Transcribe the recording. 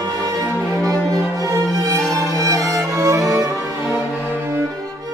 (no speech)